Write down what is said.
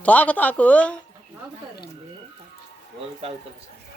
తాకు తాకు. రోజు తాగుతారు.